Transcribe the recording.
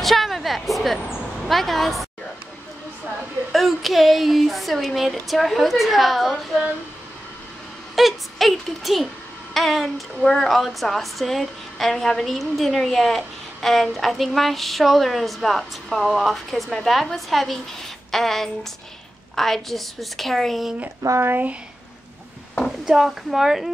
Try my best, but bye guys. Okay, so we made it to our hotel. It's 8:15 and we're all exhausted and we haven't eaten dinner yet, and I think my shoulder is about to fall off because my bag was heavy and I just was carrying my Doc Martens.